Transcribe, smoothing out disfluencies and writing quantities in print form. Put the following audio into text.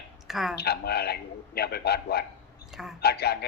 ค่ะ ถามว่าอะไรอย่าไปพัดวัด ค่ะ อาจารย์